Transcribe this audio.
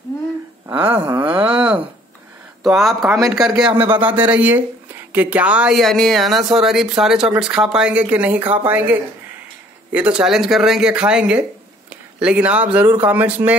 हाँ हाँ, तो आप कमेंट करके हमें बताते रहिए कि क्या यानी अनस और अरीब सारे चॉकलेट्स खा पाएंगे कि नहीं खा पाएंगे। ये तो चैलेंज कर रहे हैं कि खाएंगे, लेकिन आप जरूर कमेंट्स में।